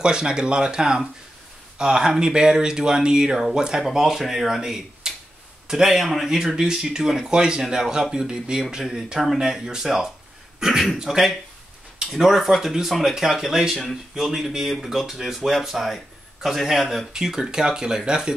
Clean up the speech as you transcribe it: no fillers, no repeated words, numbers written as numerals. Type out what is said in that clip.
Question I get a lot of times, how many batteries do I need, or what type of alternator I need? Today I'm going to introduce you to an equation that will help you to be able to determine that yourself. Okay? In order for us to do some of the calculations, you'll need to be able to go to this website because it has a Peukert calculator. That's the